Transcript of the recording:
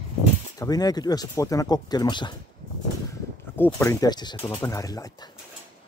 Kävin 49-vuotiaana kokeilemassa Cooperin testissä tuolla Penärillä, että.